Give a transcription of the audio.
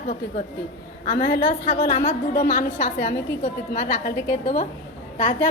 কি করতে? আমি হলো ছাগল, আমার দুটো মানুষ আছে, আমি কি করতে তোমার রাখালটিকে দেবো? তাতে।